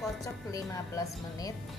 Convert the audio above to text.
Kocok 15 menit.